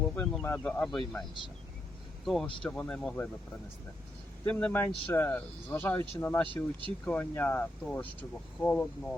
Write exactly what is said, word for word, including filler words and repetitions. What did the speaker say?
Половину меду або й менше того, що вони могли би принести. Тим не менше, зважаючи на наші очікування, того, що холодно,